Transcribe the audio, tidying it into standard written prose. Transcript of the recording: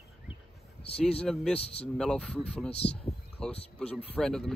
Season of mists and mellow fruitfulness, close bosom friend of the